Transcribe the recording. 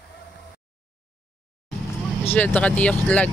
جاد غادي ياخذ la.